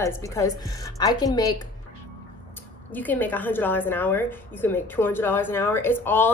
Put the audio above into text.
Because you can make $100 an hour, you can make $200 an hour. It's all